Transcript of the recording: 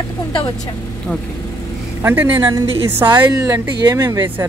కట్టుకుంటా వచ్చాము. ఓకే, అంటే నేను అనింది ఈ సాయిల్ అంటే ఏమేమి వేశారు?